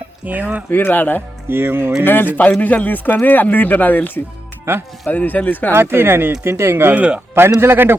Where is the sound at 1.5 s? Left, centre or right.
Right.